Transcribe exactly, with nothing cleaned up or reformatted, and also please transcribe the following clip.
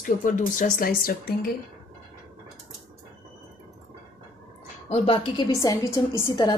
इसके ऊपर दूसरा स्लाइस रख देंगे और बाकी के भी सैंडविच हम इसी तरह।